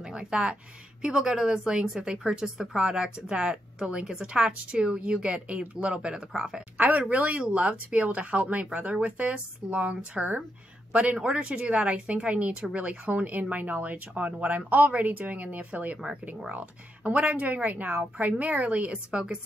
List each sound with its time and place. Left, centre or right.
0.0 s a woman's voice: centre
6.8 s a woman's voice: right